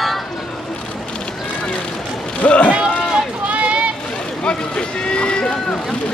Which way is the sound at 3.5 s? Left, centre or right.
Right.